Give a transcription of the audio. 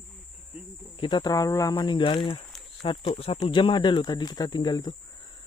Kita terlalu lama ninggalnya. Satu jam ada loh tadi kita tinggal itu.